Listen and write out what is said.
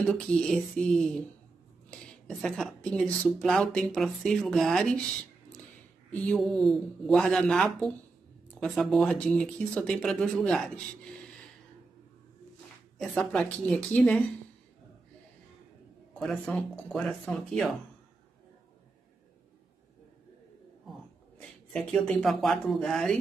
Que essa capinha de suplá eu tenho para 6 lugares. E o guardanapo com essa bordinha aqui só tem para 2 lugares. Essa plaquinha aqui, né? Coração com coração aqui, ó. Ó. Esse aqui eu tenho para 4 lugares.